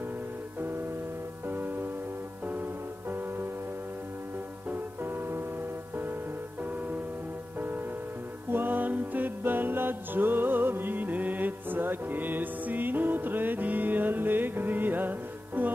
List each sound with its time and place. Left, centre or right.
1.5 s music: right
4.6 s music: right
8.5 s music: right